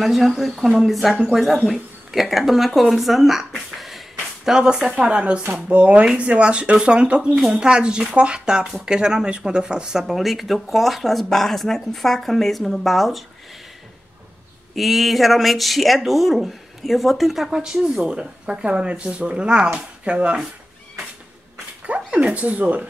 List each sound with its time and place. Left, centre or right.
0.0 s speech: centre
5.7 s speech: right; by 13.2 s centre
14.8 s speech: centre; by 20.3 s right
21.8 s speech: right